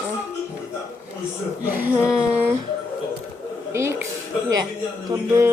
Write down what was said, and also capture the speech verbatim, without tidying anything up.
X, nie, to był.